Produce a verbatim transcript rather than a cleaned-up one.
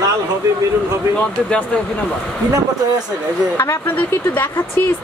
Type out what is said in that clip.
লাল হবে, মেরুন হবে। কি নাম্বার তো আছে? আমি আপনাদেরকে একটু দেখাচ্ছি।